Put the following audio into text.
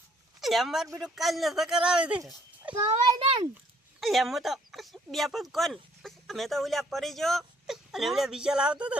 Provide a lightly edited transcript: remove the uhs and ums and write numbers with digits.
અલ્યા, માર બેટું કાલ ને સકર આવે છે. સવાય ને. અલ્યા, હું તો બે પગ કોણ, અમે તો ઓલા પરી જો અને ઓલા વિશાલ આવતો હતો.